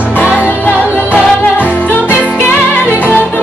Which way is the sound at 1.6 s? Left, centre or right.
Left.